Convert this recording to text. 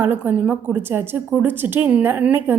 ஆளு கொஞ்சமாக குடித்தாச்சு. குடிச்சிட்டு இந்த அன்னைக்கு.